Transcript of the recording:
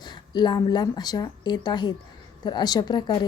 लांब लांब अशा येत आहेत. तर अशा प्रकारे.